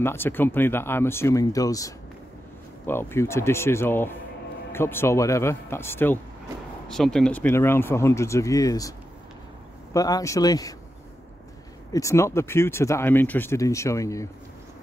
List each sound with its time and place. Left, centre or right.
0.0 s speech: centre
9.9 s speech: centre
11.9 s speech: centre